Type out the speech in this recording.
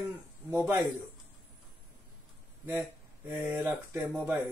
モバイル。ね、楽天モバイル。